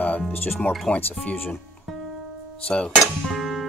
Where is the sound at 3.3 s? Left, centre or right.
Centre.